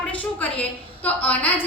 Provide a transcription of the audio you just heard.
આપણે શું કરીએ? તો અનાજ.